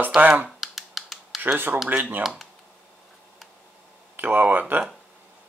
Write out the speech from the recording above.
Поставим 6 рублей днем. Киловатт, да?